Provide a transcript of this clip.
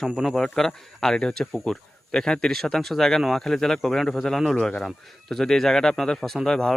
সম্পূর্ণ ভরাট করা। আর এটা হচ্ছে পুকুর। তো এখানে 30% জায়গা নোয়াখালী জেলা কবিরহাট উপজেলা নলুয়া গ্রাম। তো যদি এই জায়গাটা আপনাদের পছন্দ হয়, ভালো।